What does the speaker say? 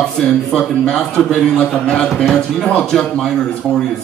In fucking masturbating like a mad banshee. You know how Jeff Miner is horny as